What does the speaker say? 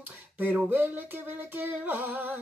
Pero vele que va.